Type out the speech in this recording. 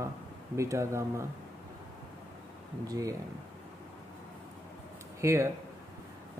Beta gamma Jm. Here.